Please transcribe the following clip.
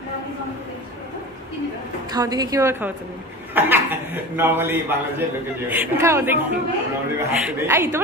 খাও দেখি, কিভাবে খাও তুমি? নরমালি বাংলাদেশের লোকে খাও দেখি। নরমালি হাতে দেই। এই তোমার।